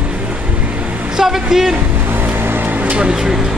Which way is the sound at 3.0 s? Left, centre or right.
Centre.